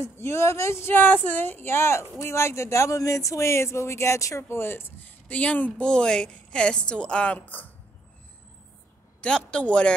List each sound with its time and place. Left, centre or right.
0.0 s speech: left
3.0 s speech: left
4.5 s speech: left
5.3 s a woman's voice: left
7.3 s speech: left
9.2 s a woman's voice: centre